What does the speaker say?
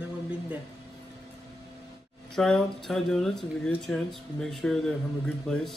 Never been there. Try out the Thai donuts if you get a chance, but make sure they're from a good place.